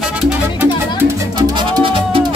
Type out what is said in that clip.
A mi canal, por favor.